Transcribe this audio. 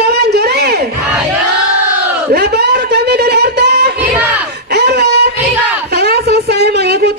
Dewan Juri. Ayo. Lapor kami dari RT 5 RW 3 telah selesai mengikuti.